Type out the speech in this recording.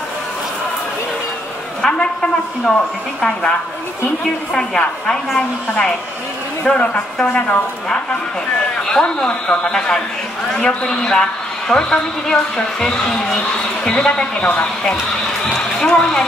神田北町の自治会は緊急事態や災害に備え、道路拡張など合戦、本能寺と戦い、見送りには豊臣秀吉を中心に賤ヶ岳の合戦、地方や。